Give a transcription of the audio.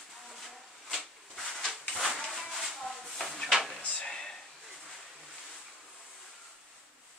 Try this.